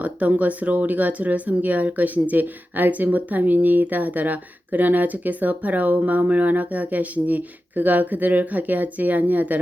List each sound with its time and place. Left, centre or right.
0.0 s speech: right